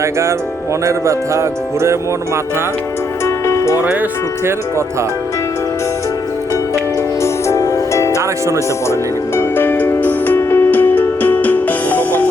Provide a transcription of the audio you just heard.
জায়গার মনের ব্যথা, ঘুরে মন মাথা, পরে সুখের কথা। কারেকশন হয়েছে পরে লিরিক মনে হয়। কোনো কথা।